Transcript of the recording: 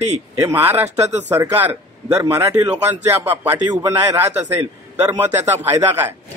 हे महाराष्ट्राचं सरकार जर मराठी लोकांच्या पाठी उभं नाही राहत असेल तर मग त्याचा फायदा काय?